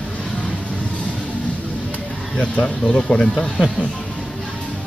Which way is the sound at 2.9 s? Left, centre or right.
Left.